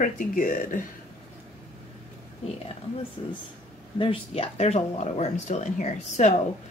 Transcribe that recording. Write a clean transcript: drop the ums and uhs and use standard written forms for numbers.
Pretty good. Yeah, there's a lot of worms still in here. So